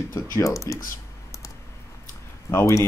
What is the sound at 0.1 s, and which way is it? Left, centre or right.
Speech, left.